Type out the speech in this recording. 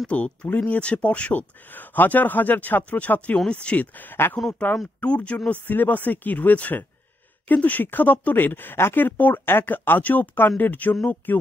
তুলে নিয়েছে পর্ষদ। হাজার হাজার ছাত্রছাত্রী অনিশ্চিত এখনও টার্ম টুর জন্য সিলেবাসে কি রয়েছে। কিন্তু শিক্ষা দপ্তরের একের পর এক আজব কাণ্ডের জন্য কেউ